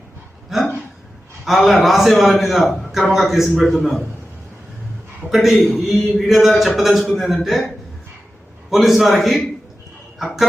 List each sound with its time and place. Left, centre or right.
1.5 s a man's voice: centre
5.3 s a man's voice: centre
8.7 s a man's voice: centre